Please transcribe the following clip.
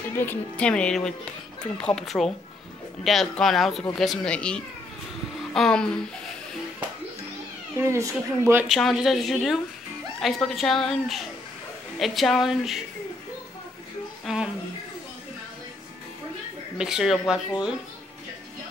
It's been contaminated with freaking Paw Patrol. My dad's gone out to go get something to eat. Here in the description what challenges I should do. Ice bucket challenge, egg challenge, make cereal blindfolded.